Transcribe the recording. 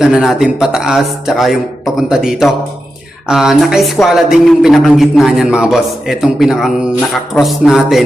Na natin pataas, tsaka yung papunta dito. Naka-eskwala din yung pinakang gitna niyan, mga boss. Itong pinakang naka-cross natin.